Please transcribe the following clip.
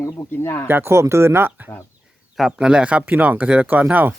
ก็บ่กินหญ้า จากโคมตื่นเนาะ ครับ ครับนั่นแหละครับพี่น้องเกษตรกรเท่า